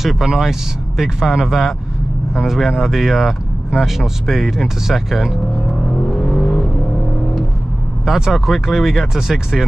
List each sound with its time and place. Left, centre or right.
0.0 s speech: centre
6.2 s vehicle: left
8.0 s speech: centre